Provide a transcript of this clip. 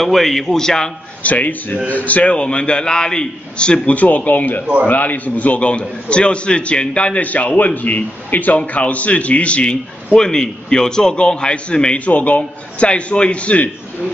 位移互相垂直，所以我们的拉力是不做功的，拉力是不做功的。这就是简单的小问题，一种考试题型，问你有做功还是没做功。再说一次。